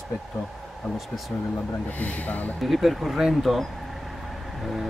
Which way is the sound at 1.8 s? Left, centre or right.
Left.